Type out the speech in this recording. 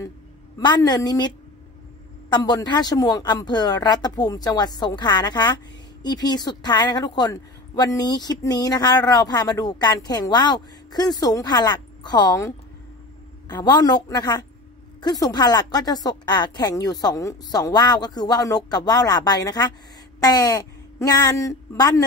บ้านเนินนิมิตร ตำบลท่าชะมวงอำเภอรัตภูมิจังหวัดสงขลานะคะ EP สุดท้ายนะคะทุกคนวันนี้คลิปนี้นะคะ เราพามาดูการแข่งว่าวขึ้นสูงผาหลักของ ว่าวนกนะคะ ขึ้นสูงผาหลักก็จะแข่งอยู่สองว่าวก็คือว่าวนกกับว่าวหลาใบนะคะ แต่งานบ้านเนิน